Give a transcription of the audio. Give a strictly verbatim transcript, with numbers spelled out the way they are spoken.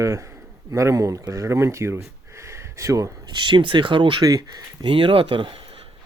На ремонт, каже, ремонтируй. Все. Чим цей хороший генератор?